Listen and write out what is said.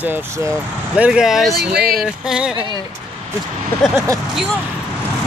Stuff. So later, guys. Really, later. You.